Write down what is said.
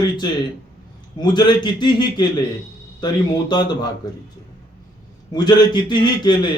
मुजरे कितीही केले तरी मोताद भाकरीचे, मुजरे कितीही केले.